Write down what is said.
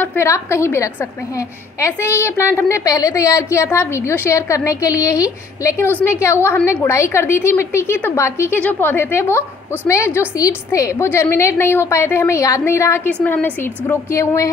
और फिर आप कहीं भी रख सकते हैं। ऐसे ही ये प्लांट हमने पहले तैयार किया था वीडियो शेयर करने के लिए ही, लेकिन उसमें क्या हुआ, हमने गुड़ाई कर दी थी मिट्टी की, तो बाकी के जो पौधे थे वो उसमें जो सीड्स थे वो जर्मिनेट नहीं हो पाए थे। हमें याद नहीं रहा कि इसमें हमने सीड्स ग्रो किए हुए हैं।